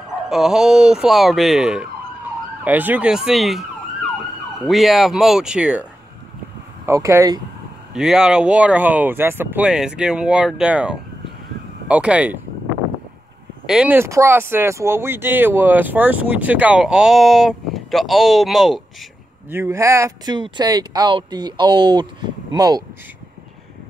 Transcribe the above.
A whole flower bed. As you can see, we have mulch here. Okay, you got a water hose. That's the plant. It's getting watered down. Okay. In this process, what we did was first we took out all the old mulch. You have to take out the old mulch.